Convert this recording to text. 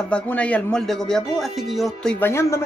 Vacunas ahí al mall de Copiapó, así que yo estoy bañándome.